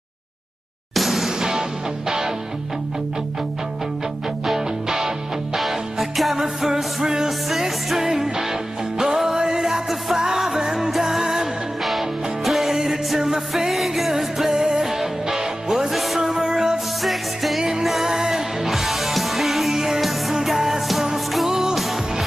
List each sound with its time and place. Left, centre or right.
0.9 s music: centre
4.8 s music: centre
5.6 s music: centre
9.3 s music: right
9.6 s music: centre
12.4 s music: centre
14.6 s music: centre
15.9 s music: centre
16.5 s music: centre
17.0 s music: centre
18.7 s music: centre